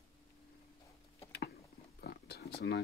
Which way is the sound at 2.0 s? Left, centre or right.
Left.